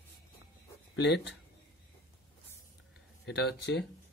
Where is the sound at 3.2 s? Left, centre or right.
Left.